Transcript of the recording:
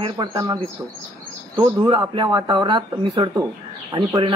बाहेर पडताना दिसतो. तो धूर आपल्या वातावरणात मिसळतो आणि परिणाम.